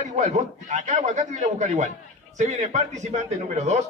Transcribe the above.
Igual, vos acá o acá te voy a buscar igual. Se viene participante número 2.